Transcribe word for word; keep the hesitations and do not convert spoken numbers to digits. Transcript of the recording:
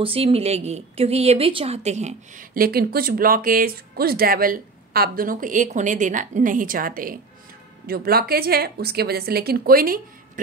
मिलेगी, क्योंकि ये भी चाहते हैं, लेकिन कुछ ब्लॉकेज, कुछ डेविल आप दोनों को एक होने देना नहीं चाहते। जो ब्लॉकेज है उसके वजह से, लेकिन कोई नहीं।